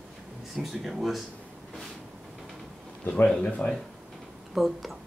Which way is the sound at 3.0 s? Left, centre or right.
Left.